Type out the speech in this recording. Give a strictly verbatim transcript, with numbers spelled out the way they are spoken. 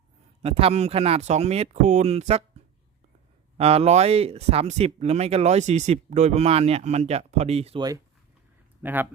นะทำขนาด สอง เมตรคูณสัก ร้อยสามสิบหรือไม่ก็ ร้อยสี่สิบ โดยประมาณเนี่ยมันจะพอดีสวย นะครับ